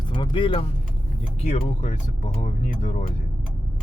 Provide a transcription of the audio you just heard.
Автомобілям, які рухаються по головній дорозі.